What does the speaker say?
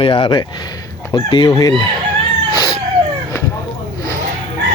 Mayari. Huwag tiyuhin.